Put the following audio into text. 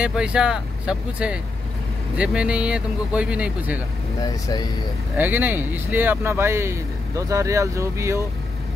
पैसा सब कुछ है, जेब में नहीं है तुमको कोई भी नहीं पूछेगा। नहीं, सही है। है कि नहीं? इसलिए अपना भाई 2-4 रियाल जो भी हो।